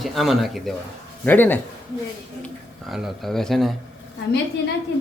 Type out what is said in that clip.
આમાં નાખી દેવાનું. રેડી ને? હાલો, તો હવે છે ને આ મેથી નાખી.